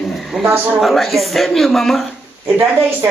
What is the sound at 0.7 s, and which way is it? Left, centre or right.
Speech, centre.